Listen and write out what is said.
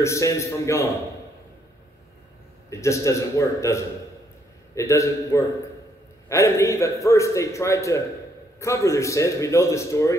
Sins from God. It just doesn't work, does it? It doesn't work. Adam and Eve, at first, they tried to cover their sins. We know the story.